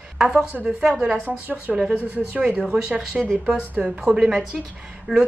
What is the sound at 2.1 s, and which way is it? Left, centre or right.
Speech, right.